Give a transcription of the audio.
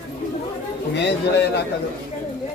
ಮೇ ಜುಲೈಯಲ್ಲಿ ಹಾಕೋದು.